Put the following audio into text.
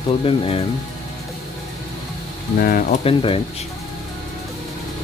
12 mm na open wrench.